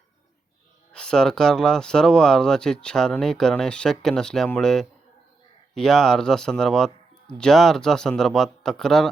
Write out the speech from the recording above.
सरकारला सर्व अर्जाची छाननी करणे शक्य नसल्यामुळे या अर्जासंदर्भात ज्या अर्जासंदर्भात तक्रार.